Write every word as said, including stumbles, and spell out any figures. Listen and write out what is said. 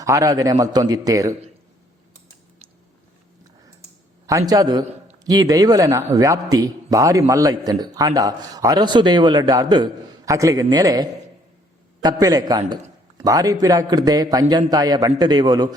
ಆರಾಧನೆ ಮಲ್ತೊಂದಿತ್ತೇರು. ಅಂಚಾದು ಈ ದೈವಲನ ವ್ಯಾಪ್ತಿ ಭಾರಿ ಮಲ್ಲ ಇತ್ತಂಡು. ಆಂಡ ಅರಸು ದೈವಲಡ್ಡಾರ್ದು ಅಕ್ಲಿಗೆ ನೆಲೆ ತಪ್ಪೆಲೆ ಕಾಂಡು. ಭಾರಿ ಪಿರಾಕಿರ್ದೆ ಪಂಜಂತಾಯ ಬಂಟ ದೈವಲು.